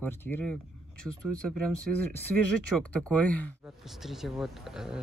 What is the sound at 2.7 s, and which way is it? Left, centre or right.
Speech, centre.